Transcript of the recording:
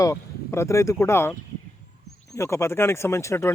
ప్రతి రైతు కూడా ఈ యొక్క పథకానికి సంబంధించినటువంటి.